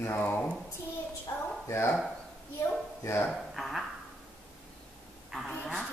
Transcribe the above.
No. T-H-O. Yeah. U. Yeah. A. A.